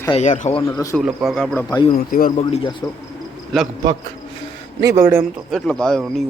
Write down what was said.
થાય યાર, હવાનો રસું લગભગ આપણા ભાઈઓનો તહેવાર બગડી જશો લગભગ. નહીં બગડે એમ તો, એટલો તો આવ્યો નહીં.